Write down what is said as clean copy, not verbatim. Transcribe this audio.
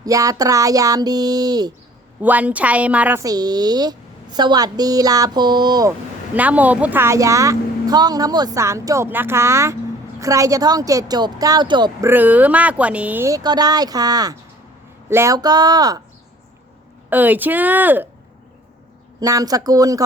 ยาตรายามดี วันชัยมารสี สวัสดีลาโภ นะโมพุทธายะ ท่องทั้งหมด 3 จบนะคะ ใครจะท่อง 7 จบ 9 จบ หรือมากกว่านี้ก็ได้ค่ะ แล้วก็ เอ่ยชื่อ นามสกุล